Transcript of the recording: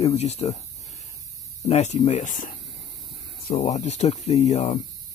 It was just a nasty mess. So I just took the